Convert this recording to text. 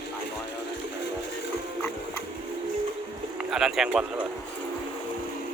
หลายร้อยแล้วนะ อันนั้นแทงบอลหรือเปล่า?